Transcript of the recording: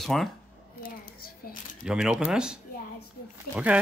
This one? Yeah, it's fish. You want me to open this? Yeah, it's the fish. Okay.